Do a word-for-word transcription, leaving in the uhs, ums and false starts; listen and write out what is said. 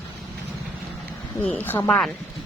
นี่ข้างบ้าน